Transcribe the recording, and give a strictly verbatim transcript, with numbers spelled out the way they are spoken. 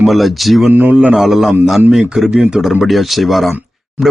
ஜீவனுள்ள நாளெல்லாம் நன்மையும் கிருபையும் தொடரும்படியா செய்வாராம்.